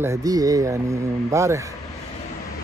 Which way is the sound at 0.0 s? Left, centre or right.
Centre.